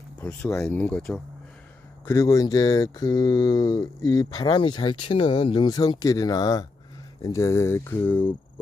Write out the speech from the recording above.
볼 수가 있는 거죠. 그리고 이제 이 바람이 잘 치는 능선길이나 이제 그